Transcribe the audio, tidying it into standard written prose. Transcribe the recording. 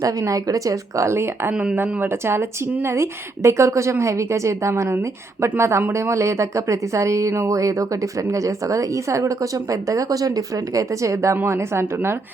వినాయకుడే చేసుకోవాలి అని ఉందన్నమాట. చాలా చిన్నది, డెకోర్ కొంచెం హెవీగా చేద్దామని ఉంది. బట్ మా తమ్ముడేమో లేదక్క ప్రతిసారి నువ్వు ఏదో ఒక డిఫరెంట్గా చేస్తావు కదా, ఈసారి కూడా కొంచెం పెద్దగా కొంచెం డిఫరెంట్గా అయితే చేద్దాము అనేసి అంటున్నాడు.